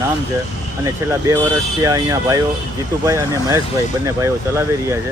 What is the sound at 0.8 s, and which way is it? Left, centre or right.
Speech, centre.